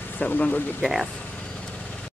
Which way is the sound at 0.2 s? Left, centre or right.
Left.